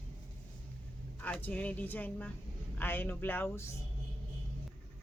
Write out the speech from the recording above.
આ ઝીણી ડિઝાઇનમાં, આ એનું બ્લાઉઝ.